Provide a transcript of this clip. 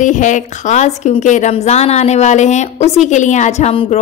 है ख़ास, क्योंकि रमज़ान आने वाले हैं, उसी के लिए आज हम।